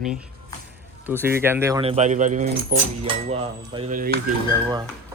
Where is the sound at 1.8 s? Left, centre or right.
Right.